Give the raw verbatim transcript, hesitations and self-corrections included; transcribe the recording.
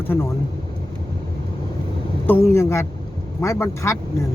ถนน ตรงอย่างกับไม้บรรทัดเนี่ย